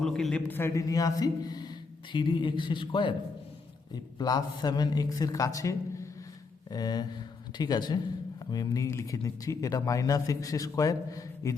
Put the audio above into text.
গুলোকে লেফট সাইডে নিয়ে আসি। Three x square, এই প্লাস সেভেন এক্সের কাছে, ঠিক আছে, আমি এমনি লিখে নিচ্ছি। এটা minus x square, এই।